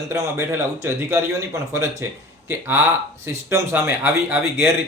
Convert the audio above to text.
તંત્રમાં બેઠેલા ઉચ્ચ અધિકારીઓની પણ ફરજ છે કે આ સિસ્ટમ સામે આવી આવી ગેરરીતિ.